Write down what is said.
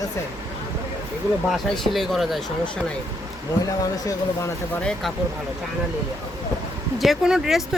আছে, এগুলো বাসায় সেলাই করা যায়, সমস্যা নাই। মহিলা মানুষও এগুলো বানাতে পারে, কাপড় ভালো, চায়না লিলিয়া। যে কোনো ড্রেস।